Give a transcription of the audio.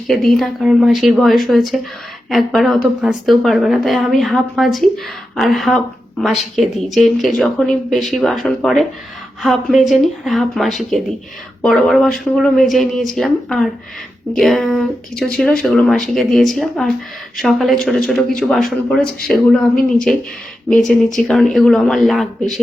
দিই না, কারণ মাসির বয়স হয়েছে, একবারে অত মাজতেও পারবে না, তাই আমি হাফ মাজি আর হাফ মাসিকে দিই। যেদিনকে যখনই বেশি বাসন পড়ে হাফ মেজে নিই আর হাফ মাসিকে দিই। বড় বড় বাসনগুলো মেজে নিয়েছিলাম, আর কিছু ছিল সেগুলো মাসিকে দিয়েছিলাম। আর সকালে ছোট ছোট কিছু বাসন পড়েছে সেগুলো আমি নিজেই মেজে নিচ্ছি, কারণ এগুলো আমার লাগবে।